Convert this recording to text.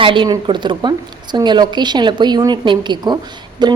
Add unit கொடுத்துருக்கோம். So இங்கே லொக்கேஷனில் போய் யூனிட் நேம் கேட்கும். இதில்.